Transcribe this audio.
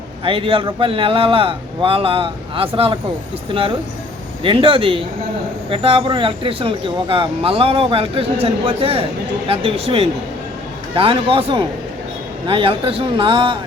5,000 రూపాయలు నెల నెల వాళ్ళ ఆసరాలకు ఇస్తున్నారు. రెండోది, పిఠాపురం ఎలక్ట్రీషియన్లకి ఒక మల్లంలో ఒక ఎలక్ట్రీషియన్ చనిపోతే పెద్ద విషయం అయింది. దానికోసం నా ఎలక్ట్రీషియన్ నా